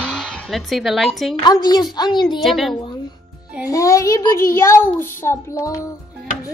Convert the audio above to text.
Let's see the lighting. I'm the use onion, the yellow one. Eg brúki ljósablá.